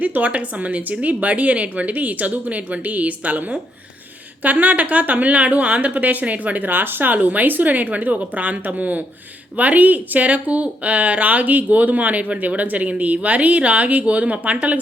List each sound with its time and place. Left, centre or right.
0.0 s speech: right